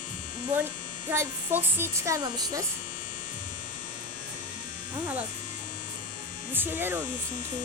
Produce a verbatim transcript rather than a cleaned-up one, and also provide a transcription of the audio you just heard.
Bonnie, yani Foxy'yi çıkarmamışlar. Aha bak. Bir şeyler oluyor sanki.